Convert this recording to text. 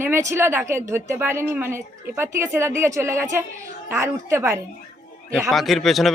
নেমেছিল, তাকে ধরতে পারেনি, মানে এপার থেকে সেটার দিকে চলে গেছে, আর উঠতে পারেনি। পাখির পেছনে।